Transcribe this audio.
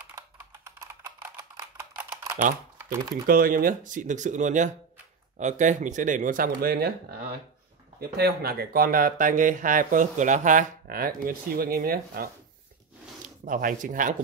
Đó, từng phím cơ anh em nhé, xịn thực sự luôn nhé. Ok, mình sẽ để luôn sang một bên nhé. Rồi. Tiếp theo là cái con tai nghe Hyper Cloud 2. Đấy, nguyên siêu anh em nhé. Đó. Bảo hành chính hãng của.